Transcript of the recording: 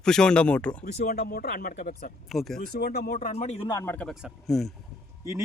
ಕೃಷಿ ಹೊಂಡ ಮೋಟ್ರು. ಕೃಷಿ ಹೊಂಡ ಮೋಟ್ರ್ ಆನ್ ಮಾಡ್ಕೋಬೇಕು ಸರ್. ಕೃಷಿ ಹೊಂಡ ಮೋಟ್ರ್ ಆನ್ ಮಾಡಿ ಇದನ್ನು ಆನ್ ಮಾಡ್ಕೋಬೇಕು ಸರ್. ಈ.